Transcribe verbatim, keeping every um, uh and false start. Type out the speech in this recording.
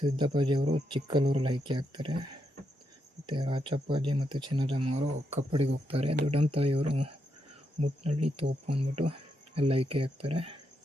ಸಿದ್ದಪ್ಪಾಜಿಯವರು ಚಿಕ್ಕಲ್ಲೂರಲ್ಲಿ ಆಯ್ಕೆ ಆಗ್ತಾರೆ. ಮತ್ತು ರಾಚಪ್ಪಾಜಿ ಮತ್ತು ಚಿನ್ನಜಮ್ಮ ಅವರು ಕಪ್ಪಡಿಗೆ ಹೋಗ್ತಾರೆ. ದೊಡ್ಡಮ್ಮ ತಾಯಿಯವರು ಮುಟ್ನಳ್ಳಿ ತೋಪು ಅಂದ್ಬಿಟ್ಟು ಅಲ್ಲಿ ಆಯ್ಕೆ ಆಗ್ತಾರೆ.